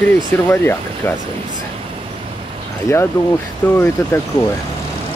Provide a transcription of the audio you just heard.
Крейсер «Варяг», оказывается. А я думал, что это такое.